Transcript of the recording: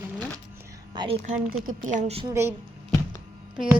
আর এখান থেকে প্রিয়াংশুর এই প্রিয়।